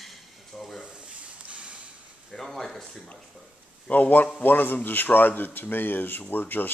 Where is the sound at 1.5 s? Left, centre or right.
Right.